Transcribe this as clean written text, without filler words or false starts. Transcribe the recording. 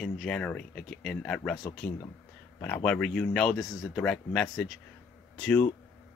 In January again at Wrestle Kingdom. But however, you know this is a direct message to